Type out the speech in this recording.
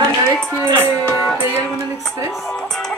Primera vez que pedí algo en AliExpress.